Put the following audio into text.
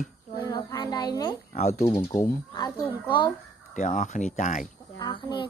ជួយមកផែនដីនេះ ឲ្យទូបង្គំ ឲ្យទូបង្គំ ទាំងអស់គ្នាចាយ ទាំងអស់គ្នា។